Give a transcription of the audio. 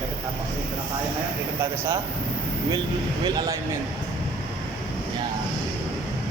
Tapos dito na tayo ngayon. Dito tayo sa wheel alignment. Yan.